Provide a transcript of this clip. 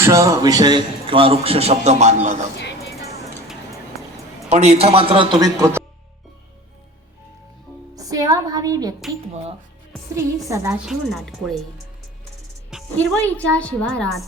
विषय किंवा वृक्ष शब्द मानला जातो, पण इथं मात्र तुम्ही सेवाभावी व्यक्तित्व श्री सदाशिव नाटकुळे. हिरवळीच्या शिवारात.